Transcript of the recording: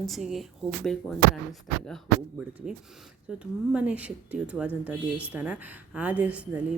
ಮನಸ್ಸಿಗೆ ಹೋಗಬೇಕು ಅಂತ ಅನ್ನಿಸ್ದಾಗ ಹೋಗಿಬಿಡ್ತೀವಿ. ಸೊ ತುಂಬಾ ಶಕ್ತಿಯುತವಾದಂಥ ದೇವಸ್ಥಾನ. ಆ ದೇವಸ್ಥಾನದಲ್ಲಿ.